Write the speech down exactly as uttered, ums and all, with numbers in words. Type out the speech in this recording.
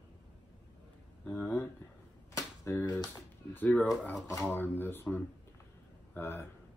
All right, there's zero alcohol in this one. Uh,